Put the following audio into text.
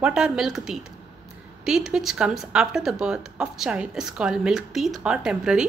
What are milk teeth? Teeth which comes after the birth of child is called milk teeth or temporary.